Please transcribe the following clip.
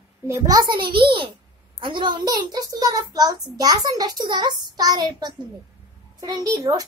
నెబులాస్ అనేవి అందులో ఉండే interstellar of clouds, gas and dust ద్వారా స్టార్ ఏర్పడుతుంది. చూడండి, రోస్ట్.